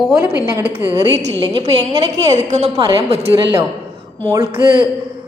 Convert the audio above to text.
ഓല് പിന്നെ അങ്ങോട്ട് കയറിയിട്ടില്ല. ഇനിയിപ്പോൾ എങ്ങനെയൊക്കെ ഏതൊക്കെയൊന്നും പറയാൻ പറ്റൂലല്ലോ മോൾക്ക്.